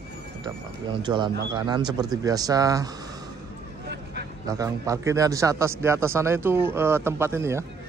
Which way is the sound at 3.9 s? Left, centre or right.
Right.